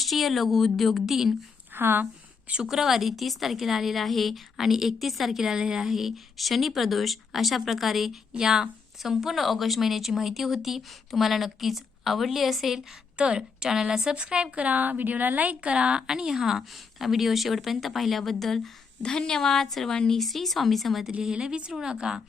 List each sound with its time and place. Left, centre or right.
0.0 s speech: centre
1.7 s a woman's voice: right
2.6 s a woman's voice: centre
5.4 s speech: centre
13.1 s a woman's voice: right
16.0 s speech: centre
19.0 s a woman's voice: centre
19.9 s a woman's voice: centre
20.1 s speech: centre
21.2 s a woman's voice: centre